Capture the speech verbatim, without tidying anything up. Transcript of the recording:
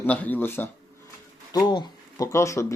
Нагрілося, то поки що.